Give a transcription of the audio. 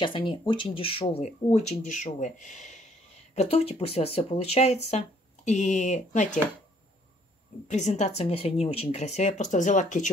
Сейчас они очень дешевые, очень дешевые. Готовьте, пусть у вас все получается. И, знаете, презентация у меня сегодня не очень красивая. Я просто взяла кетчуп.